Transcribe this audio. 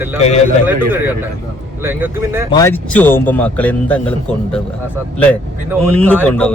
കഴിയട്ടെ. കഴിയട്ടെ. അല്ല, നിങ്ങക്ക് പിന്നെ മരിച്ചു പോകുമ്പോ മക്കളെ എന്താ നിങ്ങൾ കൊണ്ടുപോവുക അല്ലേ? പിന്നെ ഒന്നും കൊണ്ടുപോകുക.